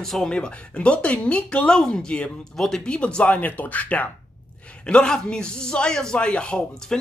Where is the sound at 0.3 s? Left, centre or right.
Centre.